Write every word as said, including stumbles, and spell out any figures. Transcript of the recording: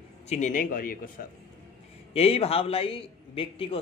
चिनिने गरिएको छ। यही भावलाई व्यक्तिको।